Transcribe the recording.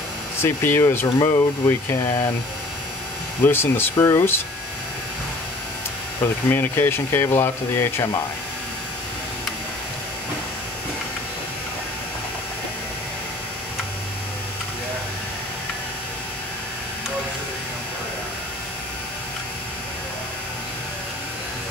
CPU is removed, we can loosen the screws for the communication cable out to the HMI.